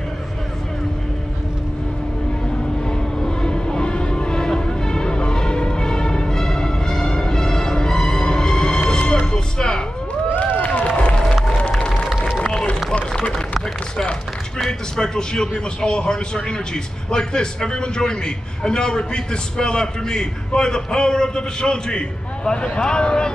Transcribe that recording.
The Spectral Staff! Come on, upon us quickly, protect the staff. To create the spectral shield, we must all harness our energies. Like this, everyone join me. And now repeat this spell after me. By the power of the Vishanti! By the power of